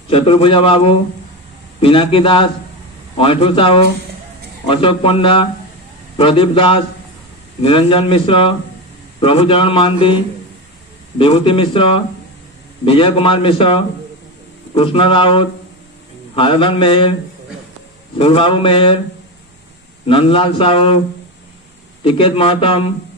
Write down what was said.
ଚତୁର୍ଭୁଜ ବାବୁ, Pinaki Das, ଅଇଁଠୁ Sahu, Ashok Panda, Pradeep Das, Niranjan Mishra, Prabhucharan Mohanty, ବିଭୂତି Mishra, ବିଜୟ Kumar Mishra, Krishna Raut, Haradhan Meher, Surababu Meher, Nandlal Sahu, ଟିକେତ ମହତମ।